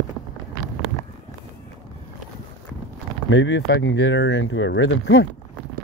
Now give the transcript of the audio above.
Maybe if I can get her into a rhythm. Come on.